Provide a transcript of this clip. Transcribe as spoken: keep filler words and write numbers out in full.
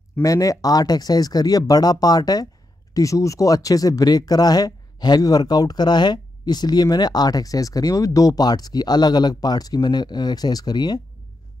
मैंने आठ एक्सरसाइज करी है। बड़ा पार्ट है, टिश्यूज़ को अच्छे से ब्रेक करा है, हैवी वर्कआउट करा है, इसलिए मैंने आठ एक्सरसाइज करी है, वो भी दो पार्ट्स की, अलग अलग पार्ट्स की मैंने एक्सरसाइज करी है।